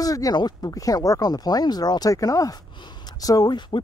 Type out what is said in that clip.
You know, we can't work on the planes. They're all taken off. So we